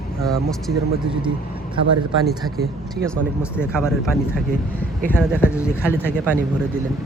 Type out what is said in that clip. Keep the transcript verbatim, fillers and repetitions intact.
মসজিদের মধ্যে যদি খাবারের পানি থাকে, ঠিক আছে, অনেক মসজিদে খাবারের পানি থাকে, এখানে দেখা যায় যে খালি থাকে পানি ভরে দিলেন।